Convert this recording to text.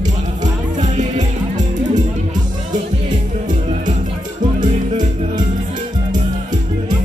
ใจ